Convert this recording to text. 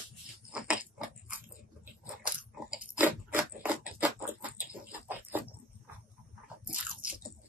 (no speech)